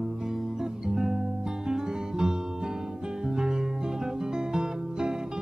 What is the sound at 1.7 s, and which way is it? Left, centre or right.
Music, centre.